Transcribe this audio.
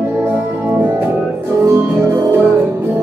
(no speech)